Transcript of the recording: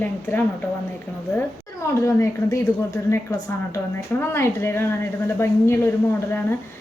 ലെങ്ത്തിലാണ് കേട്ടോ വന്നേക്കണത്. ഒരു മോഡൽ വന്നേക്കണത് ഇതുപോലത്തെ ഒരു നെക്ലസ് ആണ് കേട്ടോ വന്നേക്കണത്. നന്നായിട്ടില്ലേ കാണാനായിട്ട്? നല്ല ഭംഗിയുള്ള ഒരു മോഡലാണ്.